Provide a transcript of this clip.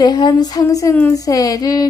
대한 상승세를